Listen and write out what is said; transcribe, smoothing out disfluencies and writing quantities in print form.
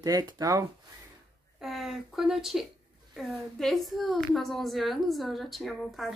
E tal? Quando eu tinha... Desde os meus 11 anos eu já tinha vontade.